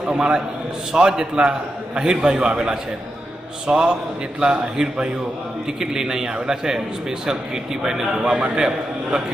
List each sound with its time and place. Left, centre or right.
0.1 s a man's voice: centre